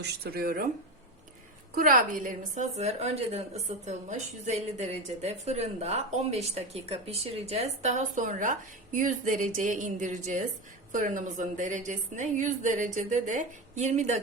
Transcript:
Oluşturuyorum. Kurabiyelerimiz hazır. Önceden ısıtılmış 150 derecede fırında 15 dakika pişireceğiz. Daha sonra 100 dereceye indireceğiz fırınımızın derecesini. 100 derecede de 20 dakika.